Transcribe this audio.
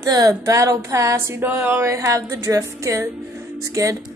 The battle pass, you know I already have the drift skin.